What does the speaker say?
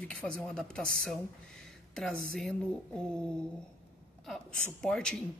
Que fazer uma adaptação trazendo o suporte.